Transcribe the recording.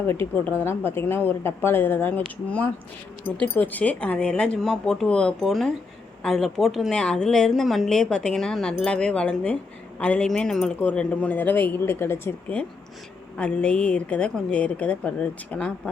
வெட்டி போடுறதெல்லாம் பார்த்திங்கன்னா ஒரு டப்பாவில் இதில் தாங்க சும்மா முத்தி போச்சு. அதையெல்லாம் சும்மா போட்டு போன்னு அதில் போட்டிருந்தேன். அதில் இருந்த மண்ணிலே பார்த்திங்கன்னா நல்லாவே வளர்ந்து அதுலேயுமே நம்மளுக்கு ஒரு 2-3 தடவை ஈல்டு கிடச்சிருக்கு. அதுலேயும் இருக்கதை கொஞ்சம் இருக்கதை பறிச்சுக்கலாம்.